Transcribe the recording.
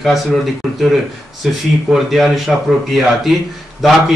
Caselor de cultură să fie cordiale și apropiate. Dacă